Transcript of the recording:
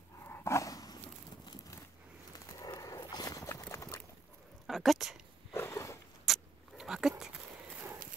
Var godt. Var godt.